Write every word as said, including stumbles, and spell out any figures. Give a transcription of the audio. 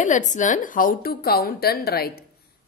Let's learn how to count and write.